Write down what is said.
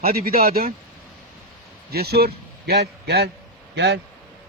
Hadi bir daha dön. Cesur gel gel gel.